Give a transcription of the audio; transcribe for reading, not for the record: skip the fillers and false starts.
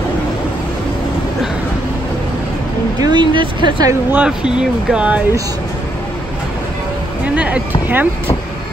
I'm doing this because I love you guys. I'm gonna attempt.